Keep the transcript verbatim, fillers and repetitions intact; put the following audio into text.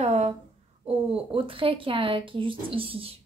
Euh, au, au trait qui, a, qui est juste ici.